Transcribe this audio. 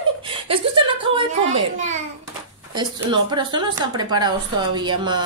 Es que usted no acaba de comer. Esto, no, pero estos no están preparados todavía, ma.